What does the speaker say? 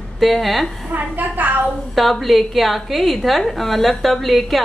हैं धान का काऊ, तब लेके आके इधर, मतलब तब लेके।